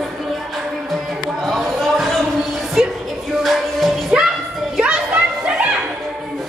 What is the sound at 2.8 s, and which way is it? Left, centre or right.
Music, centre.